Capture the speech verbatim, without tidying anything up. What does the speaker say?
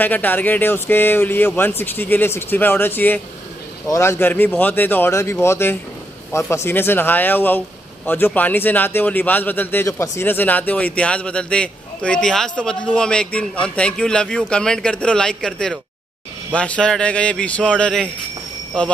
का टारगेट है, उसके लिए एक सौ साठ के लिए sixty five order चाहिए। और आज गर्मी बहुत है तो ऑर्डर भी बहुत है और पसीने से नहाया हुआ हूँ। और जो पानी से नहाते वो लिबास बदलते, जो पसीने से नहाते वो इतिहास बदलते। तो इतिहास तो बदलूंगा मैं एक दिन। और thank you, love you. Comment करते रहो, लाइक करते रहो। बादशाह का ये बीसवां ऑर्डर है। और।